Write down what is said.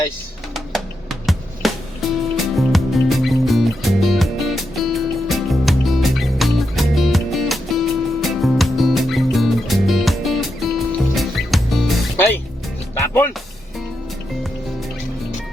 Guys. Ay, tapon.